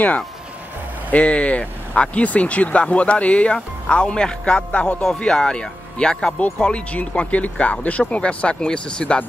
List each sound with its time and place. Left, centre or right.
1.1 s speech: left